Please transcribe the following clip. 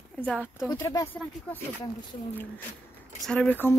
Esatto. Potrebbe essere anche qua sopra in questo momento. Sarebbe comodo.